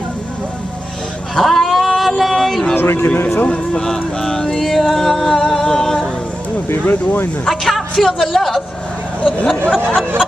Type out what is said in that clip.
Hallelujah. Drinking it, Phil? It'll be red wine then. I can't feel the love.